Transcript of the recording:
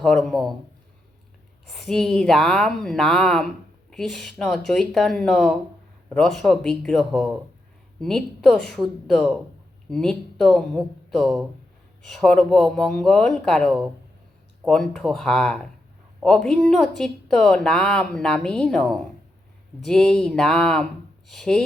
ধর্ম। শ্রীরাম নাম কৃষ্ণ চৈতন্য রস বিগ্রহ, নিত্য শুদ্ধ নিত্য মুক্ত সর্বমঙ্গলকারক কণ্ঠহার, অভিন্ন চিত্ত নাম নামিন, যেই নাম সেই।